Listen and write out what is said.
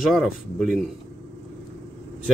Жаров, блин.